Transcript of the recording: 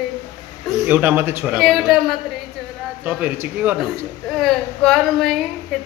एउटा मात्रै छोरा? एउटा मात्रै छोरा। तपाईँहरू चाहिँ के गर्नुहुन्छ? घरमै।